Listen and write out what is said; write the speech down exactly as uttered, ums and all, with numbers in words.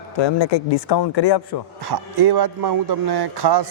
તો એમને કંઈક ડિસ્કાઉન્ટ કરી આપશો? હા, એ વાતમાં હું તમને ખાસ.